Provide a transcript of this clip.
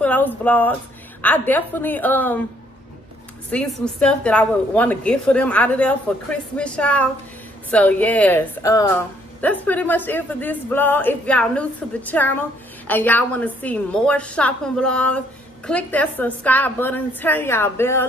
For those vlogs. I definitely seen some stuff that I would want to get for them out of there for Christmas, y'all. So yes, that's pretty much it for this vlog. If y'all new to the channel and y'all want to see more shopping vlogs, click that subscribe button, turn y'all bell.